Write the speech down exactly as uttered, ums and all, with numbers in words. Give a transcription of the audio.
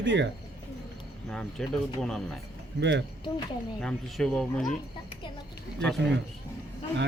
किती का? नाही, आमच्या इकडं कोणाला नाही. बर. आमचं शिवबाबा म्हणजे खास माणूस.